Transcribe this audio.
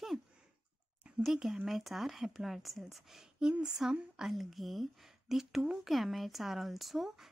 Okay. The gametes are haploid cells. In some algae, the two gametes are also